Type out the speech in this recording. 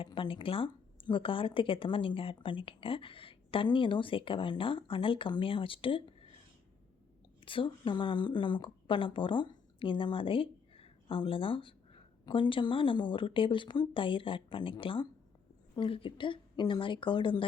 Add பண்ணிக்கலாம். உங்கள் காரத்துக்கு ஏற்ற மாதிரி நீங்கள் ஆட் பண்ணிக்கோங்க. தண்ணி எதுவும் சேர்க்க வேண்டாம். அனல் கம்மியாக வச்சுட்டு ஸோ நம்ம குக் பண்ண போகிறோம் இந்த மாதிரி. அவ்வளோதான். கொஞ்சமாக நம்ம 1 டேபிள் ஸ்பூன் தயிர் ஆட் பண்ணிக்கலாம். உங்கள்கிட்ட இந்த மாதிரி கர்டு இருந்தால்.